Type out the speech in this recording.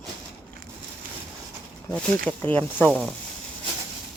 เพื่อที่จะเตรียมส่ง